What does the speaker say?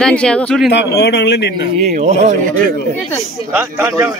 चुरिन। ओ, ह्राङले निन्ना।